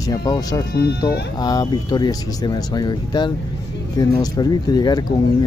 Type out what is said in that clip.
Pausa junto a Victoria Sistema de Sonido Digital, que nos permite llegar con